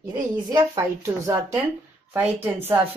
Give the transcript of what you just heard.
இது ஈஸியாக 5 2s are 10, 5 10s are.